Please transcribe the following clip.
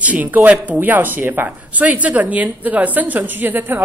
请各位不要写反。所以这个生存曲线在探讨。